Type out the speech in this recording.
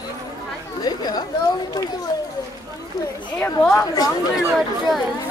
ये बहुत लॉन्ग।